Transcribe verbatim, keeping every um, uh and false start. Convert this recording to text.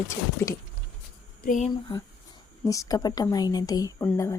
చెప్పిరి. ప్రేమ నిష్కపటమైనదై ఉండవలెను.